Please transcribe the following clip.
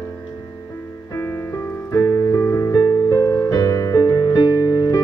(no speech)